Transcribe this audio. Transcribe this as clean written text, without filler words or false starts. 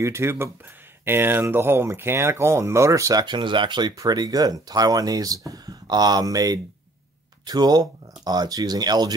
YouTube, and the whole mechanical and motor section is actually pretty good. Taiwanese made tool. It's using LG.